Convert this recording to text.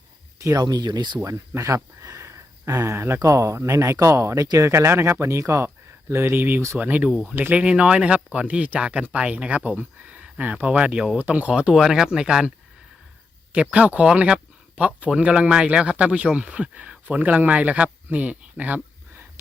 ที่เรามีอยู่ในสวนนะครับ แล้วก็ไหนๆก็ได้เจอกันแล้วนะครับ วันนี้ก็เลยรีวิวสวนให้ดูเล็กๆน้อยๆนะครับ ก่อนที่จากกันไปนะครับผม เพราะว่าเดี๋ยวต้องขอตัวนะครับในการ เก็บข้าวของนะครับ เพราะฝนกำลังมาอีกแล้วครับท่านผู้ชม ฝนกำลังมาอีกแล้วครับนี่นะครับ